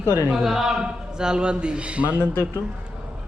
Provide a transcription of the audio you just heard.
করেন এগুলো? জাল বান্দি। বান্ধেন তো একটু।